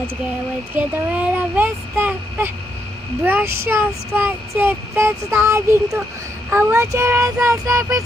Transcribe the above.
Brush.